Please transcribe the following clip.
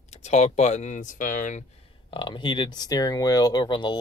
Talk buttons, phone, heated steering wheel over on the